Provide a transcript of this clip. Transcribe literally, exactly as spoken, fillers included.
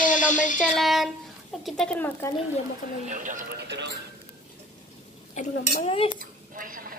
Dengan Roman Challenge. Kita akan makanin dia makanannya. Aduh, gampang guys.